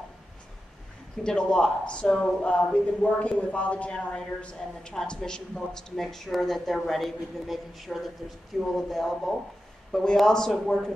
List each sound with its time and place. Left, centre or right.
1.2 s speech: centre